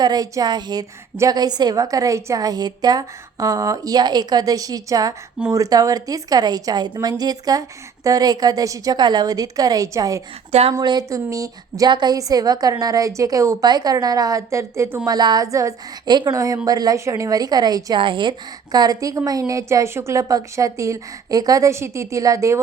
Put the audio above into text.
करायच्या आहेत, ज्या काही सेवा करायच्या आहेत त्या या एकादशीच्या मुहूर्तावरतीच करायच्या आहेत. म्हणजेच काय, तर एकादशीच्या कालावधीत करायच्या आहे. त्यामुळे तुम्ही ज्या काही सेवा करणार आहे, जे काही उपाय करणार आहात, तर ते तुम्हाला आजच 1 नोव्हेंबरला शनिवारी करायचे आहेत. कार्तिक महिन्याच्या शुक्ल पक्षातील एकादशी तिथीला देव.